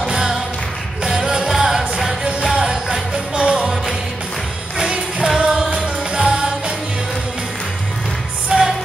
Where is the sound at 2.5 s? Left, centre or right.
Right.